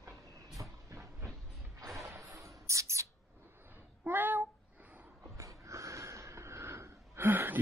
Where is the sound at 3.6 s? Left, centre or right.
Right.